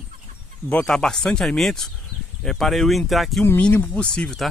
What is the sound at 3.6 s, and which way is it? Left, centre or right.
Speech, left.